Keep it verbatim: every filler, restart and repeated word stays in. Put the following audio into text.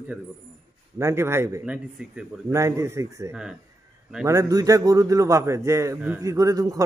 পরীক্ষা দেবো তখন। নাইনটি ফাইভে? নাইনটি সিক্সে পরীক্ষা। নাইনটি সিক্সে। হ্যাঁ। মানে দুইটা গরু দিল বাপে যে বিক্রি করে তুমি।